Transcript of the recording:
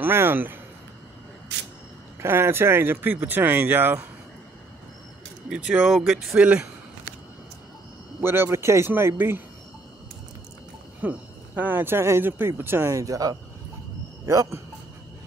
Around. Time change and people change, y'all. Get your old good feeling. Whatever the case may be. Time change and people change, y'all. Yep.